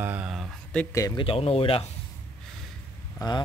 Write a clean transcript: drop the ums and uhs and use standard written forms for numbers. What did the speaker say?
Tiết kiệm cái chỗ nuôi đâu. Đó.